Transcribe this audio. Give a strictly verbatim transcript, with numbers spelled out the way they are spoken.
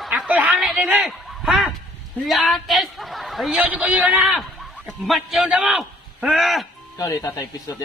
Ako'y hari din eh! Ha? Yates! Ayaw ko yun na! Matyo na mo! Ha? Ikaw di Tatay Pisot.